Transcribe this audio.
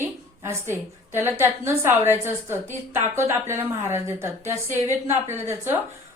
असते, त्याला त्यातनं सावरायचं असतं. ती ताकद आपल्याला महाराज देतात, त्या सेवेतनं आपल्याला त्याचं.